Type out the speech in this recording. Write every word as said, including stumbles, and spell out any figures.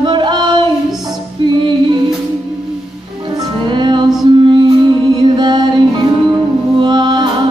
I speak tells me that you are.